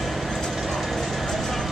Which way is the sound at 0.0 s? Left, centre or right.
Centre.